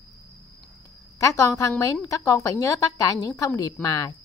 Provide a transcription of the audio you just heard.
Các con thân mến, các con phải nhớ tất cả những thông điệp mà.